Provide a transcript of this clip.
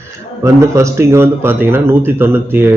வந்து ஃபஸ்ட்டு இங்கே வந்து பார்த்தீங்கன்னா 197.